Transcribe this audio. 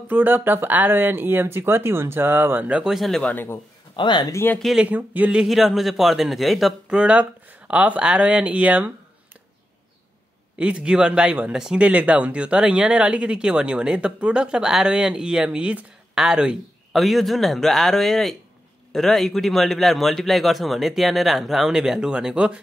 Product of ROE and EM चाहिँ कति हुन्छ भनेर क्वेसनले भनेको। अब हामीले यहाँ के लेख्यौँ? यो लेखिराख्नु चाहिँ पर्दैन थियो है। The product of ROE and EM is given by भनेर सिधै लेख्दा हुन्थ्यो। तर यहाँनिर अलिकति के भन्यो भने the product of ROE and EM is ROE। अब यो जुन हाम्रो आरओए र equity multiplier multiply गर्छौँ भने त्यहाँनिर हाम्रो आउने भ्यालु भनेको।